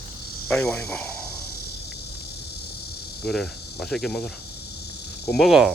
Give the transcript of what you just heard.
아이고 아이고. 그래, 맛있게 먹어라. 그거 먹어.